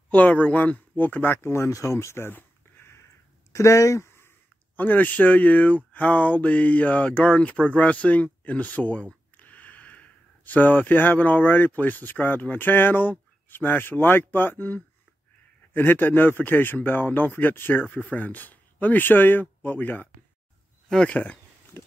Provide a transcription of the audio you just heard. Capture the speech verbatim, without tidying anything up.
Hello everyone, welcome back to Lynn's Homestead. Today, I'm going to show you how the uh, garden's progressing in the soil. So if you haven't already, please subscribe to my channel, smash the like button, and hit that notification bell, and don't forget to share it with your friends. Let me show you what we got. Okay.